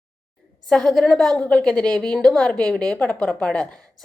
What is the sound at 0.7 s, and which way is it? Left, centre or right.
A woman's voice, centre.